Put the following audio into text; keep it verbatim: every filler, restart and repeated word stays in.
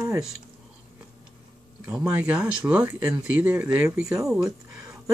Gosh. Oh my gosh, look, and see there, there we go. Let's,